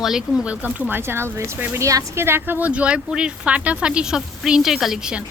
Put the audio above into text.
ওয়ালাইকুম, welcome to my channel best BD. আজকে দেখাবো জয়পুরের ফাটাফাটি সব প্রিন্টের কালেকশন।